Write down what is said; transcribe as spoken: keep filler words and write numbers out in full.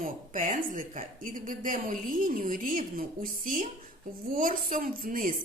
Пензлика і ведемо лінію рівну усім ворсом вниз.